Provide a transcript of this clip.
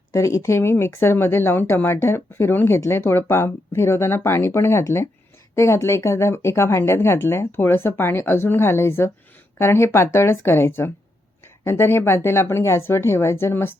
तर इथे मी मिक्सरमध्ये लावून टमाटर फिरवून घेतले. थोडं फिरवताना पाणी पण घातलं आहे. ते घातलं, एका भांड्यात घातलं आहे. थोडंसं पाणी अजून घालायचं, कारण हे पातळच करायचं. नंतर हे पातेलं आपण गॅसवर ठेवायचं. मस्त.